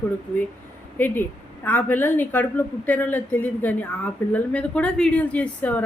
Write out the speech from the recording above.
కొడుకువి ఏంటి? ఆ పిల్లలు నీ కడుపులో పుట్టారో లేదో తెలియదు కానీ ఆ పిల్లల మీద కూడా వీడియోలు చేసేవారు.